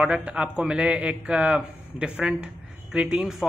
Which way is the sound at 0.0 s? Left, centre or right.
Centre.